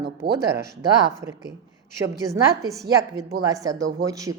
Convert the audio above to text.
Подорож до Африки, щоб дізнатись, як відбулася довгоочікувана.